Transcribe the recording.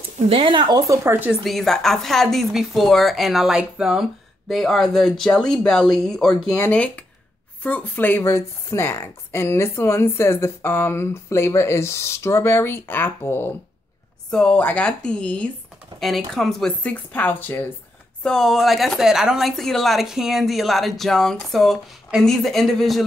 Then I also purchased these. I've had these before and I like them. They are the Jelly Belly organic fruit flavored snacks. And this one says the flavor is strawberry apple. So I got these and it comes with 6 pouches. So like I said, I don't like to eat a lot of candy, a lot of junk. So, and these are individually